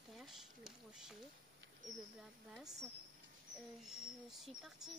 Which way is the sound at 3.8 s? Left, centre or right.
Centre.